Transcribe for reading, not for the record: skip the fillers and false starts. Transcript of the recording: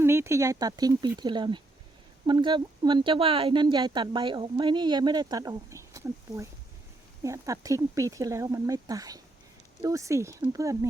นี้ที่ยายตัดทิ้งปีที่แล้วนี่ มันจะว่าไอ้นั่นยายตัดใบออกไหมนี่ยายไม่ได้ตัดออกนี่มันป่วย เนี่ยตัดทิ้งปีที่แล้วมันไม่ตาย ดูสิเพื่อนๆนี่